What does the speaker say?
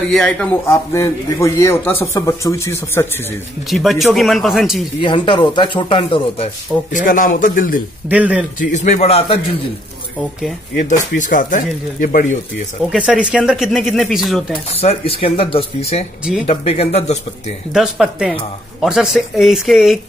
ये आइटम आपने देखो, ये होता है सबसे बच्चों की चीज, सबसे अच्छी चीज जी, बच्चों की मनपसंद चीज। ये हंटर होता है, छोटा हंटर होता है। इसका नाम होता है दिल दिल। दिल दिल जी। इसमें बड़ा आता है जिल जिल। ओके। ये 10 पीस का आता है, ये बड़ी होती है sir. Okay sir, इसके अंदर कितने कितने पीसेस होते हैं? सर इसके अंदर 10 पीस है जी। डब्बे के अंदर 10 पत्ते हैं। 10 पत्ते हैं। हाँ। और सर इसके एक